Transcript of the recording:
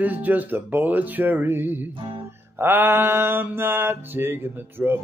Is just a bowl of cherries. I'm not taking the trouble.